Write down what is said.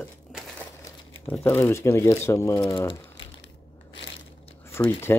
I thought I was going to get some free 10.